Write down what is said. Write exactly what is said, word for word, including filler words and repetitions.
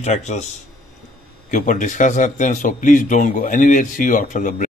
Tractors के ऊपर discuss करते हैं। So please don't go anywhere, see you after the break.